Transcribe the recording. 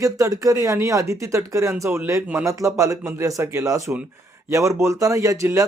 तटकरे यांनी आदिती तटकरे यांचा उल्लेख मनातला पालकमंत्री असा केला असून यावर बोलताना या जिल्ह्यात.